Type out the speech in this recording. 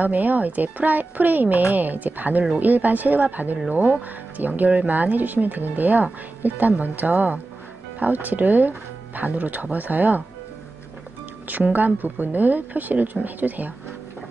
다음에요, 이제 프레임에 이제 바늘로, 일반 실과 바늘로 이제 연결만 해주시면 되는데요. 일단 먼저 파우치를 반으로 접어서요, 중간 부분을 표시를 좀 해주세요.